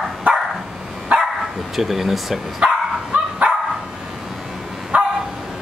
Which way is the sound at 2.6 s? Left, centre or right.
Right.